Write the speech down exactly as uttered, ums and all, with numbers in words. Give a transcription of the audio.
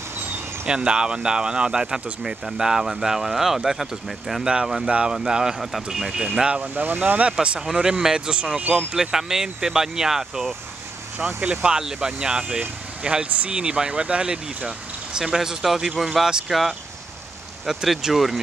E andava, andava, no dai, tanto smette, andava, andava, no dai, tanto smette, andava, andava, andava, no, tanto smette, andava, andava, andava, andava, è passato un'ora e mezzo, sono completamente bagnato. C'ho anche le palle bagnate, i calzini bagnati, guardate le dita. Sembra che sono stato tipo in vasca da tre giorni.